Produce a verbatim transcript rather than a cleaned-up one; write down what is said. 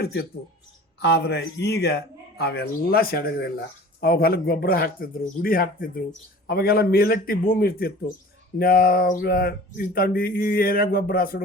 ಇರ್ತಿತ್ತು. ಆದರೆ ಈಗ ಅವೆಲ್ಲ ಸಡಗರಿಲ್ಲ. ಅವಾಗ ಹೊಲಕ್ಕೆ ಗೊಬ್ಬರ ಹಾಕ್ತಿದ್ರು, ಗುಡಿ ಹಾಕ್ತಿದ್ರು. ಅವಾಗೆಲ್ಲ ಮೇಲಟ್ಟಿ ಭೂಮಿ ಇರ್ತಿತ್ತು. ತಂಡಿ ಈ ಏರಿಯಾ ಗೊಬ್ಬರ ಸುಡು.